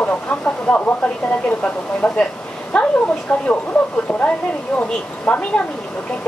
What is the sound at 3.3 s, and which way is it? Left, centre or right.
Speech, centre.